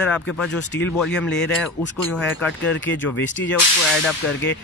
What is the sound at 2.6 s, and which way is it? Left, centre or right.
Speech, left.